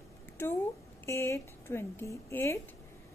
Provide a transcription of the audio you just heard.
2 8 28.